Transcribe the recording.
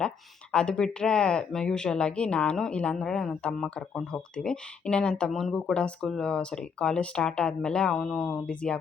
ಅದು ಬಿಟ್ಟರೆ ಯೂಶ್ವಲಾಗಿ ನಾನು ಇಲ್ಲಾಂದರೆ ನನ್ನ ತಮ್ಮ ಕರ್ಕೊಂಡು ಹೋಗ್ತೀವಿ. ಇನ್ನು ನನ್ನ ತಮ್ಮನಿಗೂ ಕೂಡ ಸ್ಕೂಲ್, ಸಾರಿ, ಕಾಲೇಜ್ ಸ್ಟಾರ್ಟ್ ಆದಮೇಲೆ ಅವನು ಬ್ಯುಸಿ.